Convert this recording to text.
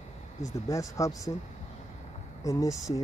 Is the best Hubsan in this series.